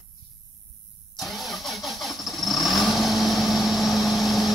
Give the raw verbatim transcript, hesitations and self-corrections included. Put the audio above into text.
(no speech)